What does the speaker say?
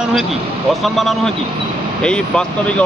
ନୁହେଁ କି? ଅସମ୍ମାନ ନୁହେଁ କି? ଏଇ ବାସ୍ତବିକ।